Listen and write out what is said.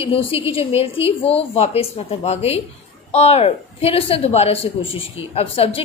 Lucy की जो mail थी वो वापस मतलब आ गई और फिर उसने दोबारा से कोशिश की। अब सब्जेक्ट।